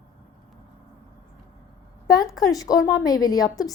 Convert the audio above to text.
Ben karışık orman meyveli yaptım.